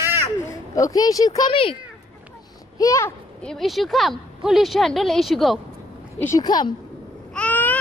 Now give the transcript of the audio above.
Okay, she's coming. Here, Ishu come. Hold Ishu hand. Don't let Ishu go. Ishu come.